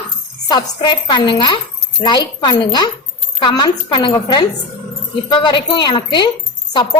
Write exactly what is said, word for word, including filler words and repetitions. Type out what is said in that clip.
Subscribe பண்ணுங்க, like பண்ணுங்க, comments பண்ணுங்க ஃப்ரெண்ட்ஸ். இப்போ வரைக்கும் எனக்கு சப்போர்ட்.